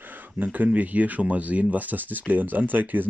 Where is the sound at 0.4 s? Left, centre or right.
Right.